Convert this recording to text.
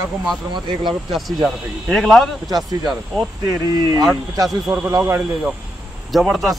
आपको मात्र मात्र 1,85,000 रुपए की। 1,85,000। ओ तेरी। 88500 रुपये लाओ, गाड़ी ले जाओ। जबरदस्त।